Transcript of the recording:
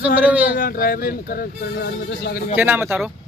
क्या नाम है थारो?